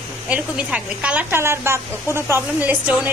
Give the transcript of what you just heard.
এরকমই থাকবে। কালার টালার বা কোনো প্রবলেম হলে স্টোনের।